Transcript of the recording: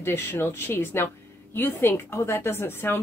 Additional cheese. Now, you think, oh, that doesn't sound